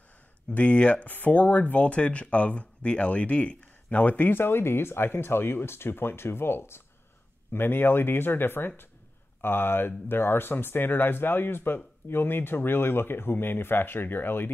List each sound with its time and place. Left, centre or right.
0.6 s speech: left